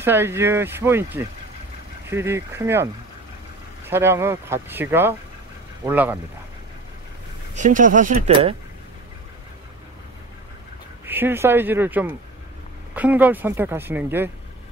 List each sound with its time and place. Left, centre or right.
0.0 s speech: centre
7.5 s speech: right
11.1 s speech: centre